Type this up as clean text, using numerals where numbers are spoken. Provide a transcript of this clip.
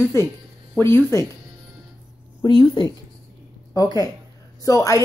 You think? What do you think? What do you think? Okay. So I